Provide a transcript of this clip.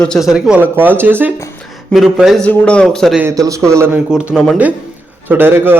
వచ్చేసరికి వాళ్ళకి కాల్ చేసి మీరు ప్రైస్ కూడా ఒకసారి తెలుసుకోగలరని కోరుతున్నామండి. సో డైరెక్ట్గా.